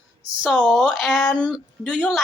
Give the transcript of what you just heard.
So, and do you